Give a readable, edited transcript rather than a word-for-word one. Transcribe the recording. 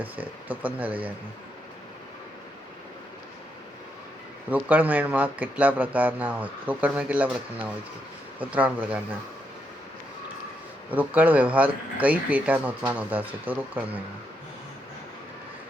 જશે? તો 15,000ની. રોકડ મેળમાં કેટલા પ્રકારના હોય? રોકડ મેળ કેટલા પ્રકારના હોય છે? તો ત્રણ પ્રકારના. રોકડ વ્યવહાર કઈ પેટા નોંધમાં નોંધાશે? તો રોકડ મેળમાં.